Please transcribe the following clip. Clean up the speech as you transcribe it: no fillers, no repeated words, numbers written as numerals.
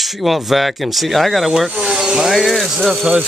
She won't vacuum. See, I gotta work my ass off.